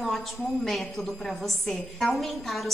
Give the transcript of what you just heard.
Ótimo método para você aumentar o